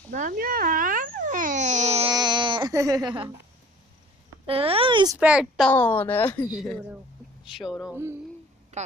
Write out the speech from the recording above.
Na minha arma. Ah, espertona. Chorão. Chorão.